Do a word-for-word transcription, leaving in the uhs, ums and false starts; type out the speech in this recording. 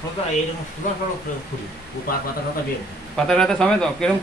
সোজা এরকম সোজা সড়ক খুঁড়ি, ও পাতা টাতা বের। পাতা টাতা সমেত কিরকম?